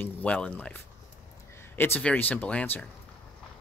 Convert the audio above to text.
Well in life. It's a very simple answer.